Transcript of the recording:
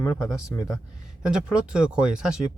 받았습니다. 현재 float 거의 42.